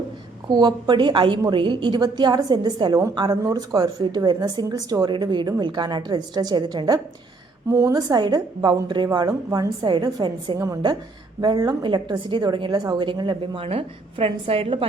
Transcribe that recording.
Koovappady ഐമുറിയിൽ 26 cent സ്ഥലവും 600 square feet വരുന്ന single സ്റ്റോറിയുടെ വീടും വിൽക്കാനായിട്ട് രജിസ്റ്റർ ചെയ്തിട്ടുണ്ട്. 3 സൈഡ് ബൗണ്ടറി വാളും 1 സൈഡ് ഫെൻസിങ്ങുമുണ്ട്. വെള്ളം, ഇലക്ട്രിസിറ്റി തുടങ്ങിയുള്ള സൗകര്യങ്ങൾ ലഭ്യമാണ്. ഫ്രണ്ട് സൈഡിൽ.